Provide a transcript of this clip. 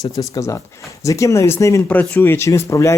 це сказати. З яким навісним він працює, чи він справляється.